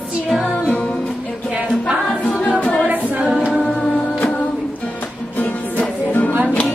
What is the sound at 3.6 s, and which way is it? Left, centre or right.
Music, centre.